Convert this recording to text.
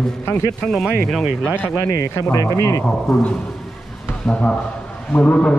ทั้งเฮ็ดทั้งหน่อไม้พี่น้องเอ้ยหลายคักหลายนี่ไข่มดแดงก็มีนี่ ขอบคุณ นะครับ เมื่อรู้ตัว